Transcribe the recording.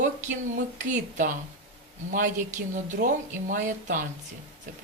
Кін Микита має кінодром і має танці. Це